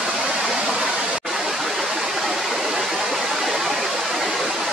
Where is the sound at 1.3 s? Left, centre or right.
Centre.